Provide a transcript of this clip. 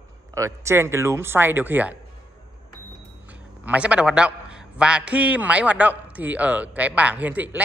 Ở trên cái lúm xoay điều khiển, máy sẽ bắt đầu hoạt động. Và khi máy hoạt động thì ở cái bảng hiển thị LED.